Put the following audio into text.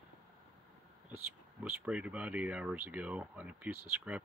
This was sprayed about 8 hours ago on a piece of scrap.